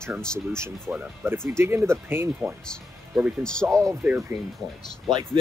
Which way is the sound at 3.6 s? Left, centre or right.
Right.